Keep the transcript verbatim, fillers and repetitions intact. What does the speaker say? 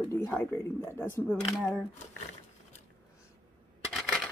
Dehydrating, that doesn't really matter.